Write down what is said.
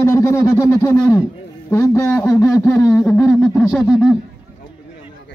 Arikana okakema kemeri. Ingo ongokeri, onguri Mitri Tjatindi.